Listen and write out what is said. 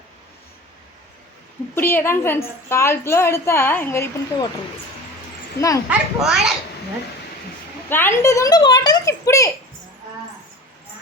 இப்படியே தான் friends, 1/4 kilo எடுத்தா எங்கள் பெரியப்பனுக்கு ஓட்டுறது. இந்தாங்க. ரெண்டு துண்டு ஓட்டுறதுக்கு இப்படி.